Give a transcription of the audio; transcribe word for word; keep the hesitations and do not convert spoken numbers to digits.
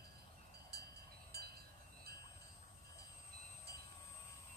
(no speech)